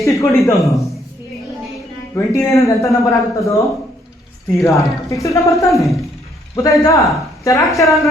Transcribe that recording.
ಎಷ್ಟು ಇಟ್ಕೊಂಡಿದ್ದವನು? 29 ಅಂದ್ರೆ ಎಂತ ನಂಬರ್ ಆಗುತ್ತದು? ಸ್ಥಿರ, ಫಿಕ್ಸ್ಡ್ ನಂಬರ್ ತಾನೆ? ಗೊತ್ತಾಯ್ತಾ? ಚರಾಕ್ಷರ ಅಂದ್ರೆ.